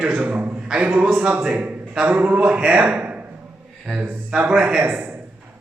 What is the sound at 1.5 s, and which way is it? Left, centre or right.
A man's voice, right.